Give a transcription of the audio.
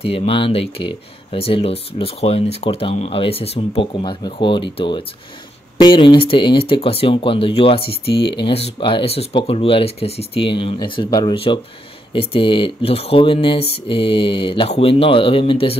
Y demanda y que a veces los jóvenes cortan a veces un poco más mejor y todo eso. Pero en esta ocasión, cuando yo asistí a esos pocos lugares que asistí en esos barbershop, los jóvenes, la juventud, no, obviamente.